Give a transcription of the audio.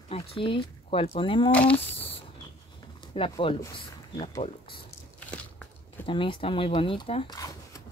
Aquí, ¿cuál ponemos? La Pollux, la Pollux, que también está muy bonita.